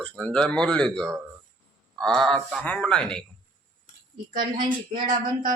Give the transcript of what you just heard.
જય મુરલીધર. આ તો હું બનાવી નાખ્યું. ઈ કાલ હાંજી પેડા બનતા.